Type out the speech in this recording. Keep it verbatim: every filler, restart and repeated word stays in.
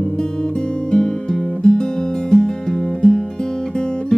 (no speech)